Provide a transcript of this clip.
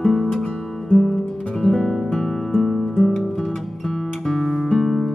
(no speech)